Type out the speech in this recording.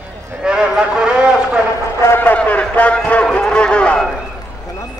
Era la Corea squalificata per cambio irregolare.